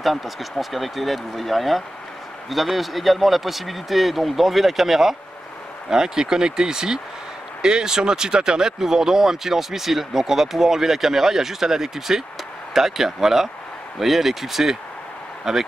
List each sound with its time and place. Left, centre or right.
0.0 s speech: centre